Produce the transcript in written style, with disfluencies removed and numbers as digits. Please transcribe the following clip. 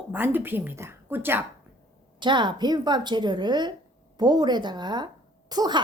만두피입니다. Good job! 자, 비빔밥 재료를 bowl에다가 투하.